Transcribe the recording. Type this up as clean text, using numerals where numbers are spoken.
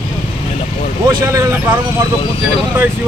ಗೋಶಾಲೆಗಳನ್ನ ಪ್ರಾರಂಭ ಮಾಡಬೇಕು ಅಂತೇಳಿ ಒತ್ತಾಯಿಸಿ.